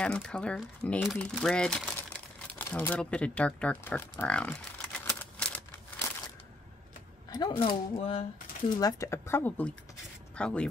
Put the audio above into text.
Color, navy, red, and a little bit of dark, dark, dark brown. I don't know who left it. Probably.